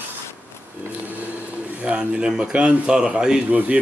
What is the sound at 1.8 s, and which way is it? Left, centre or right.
A man's voice, right.